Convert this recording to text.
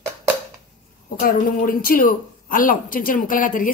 ఒక 2-3 ఇంచులు అల్లం చిన్న చిన్న ముక్కలుగా తరిగి.